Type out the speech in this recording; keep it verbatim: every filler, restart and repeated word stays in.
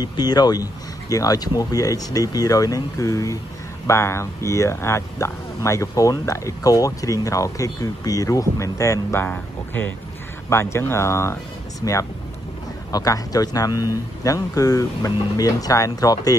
ពីររយ យើងឲ្យឈ្មោះវា H D ពីររយហ្នឹងគឺបាទវាអាចដាក់ microphone ដាក់ echo ច្រៀង karaoke គឺពីរោះមែនតែនបាទ។ OK បាទអញ្ចឹងសម្រាប់ឱកាសចូលឆ្នាំអញ្ចឹងគឺមិនមានច្រើនគ្រាប់ទេ។